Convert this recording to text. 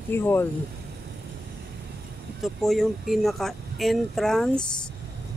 Hall. Ito po yung pinaka-entrance.